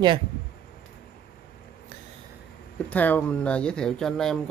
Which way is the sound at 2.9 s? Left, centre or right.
Centre.